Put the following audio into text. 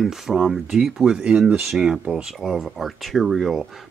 From deep within the samples of arterial